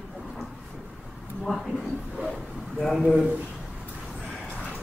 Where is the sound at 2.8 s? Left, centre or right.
Centre.